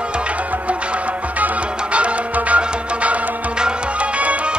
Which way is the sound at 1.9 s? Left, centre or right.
Right.